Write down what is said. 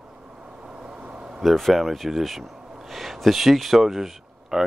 Their family tradition. The Sikh soldiers are